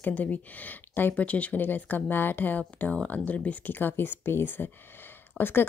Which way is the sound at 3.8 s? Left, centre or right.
Left.